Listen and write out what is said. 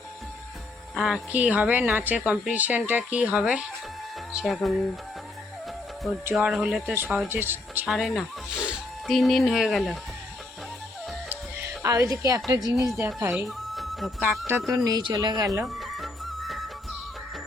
আর কি হবে নাচের কম্পিটিশানটা কি হবে সে এখন, ওর জ্বর হলে তো সহজে ছাড়ে না, 3 দিন হয়ে গেল। আর ওইদিকে একটা জিনিস দেখাই, তো কাকটা তো নেই, চলে গেল।